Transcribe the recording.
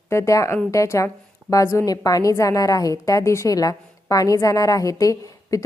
तर त्या अंगठ्याच्या बाजूने पाणी जाणार आहे, त्या दिशेला पाणी जाणार आहे ते.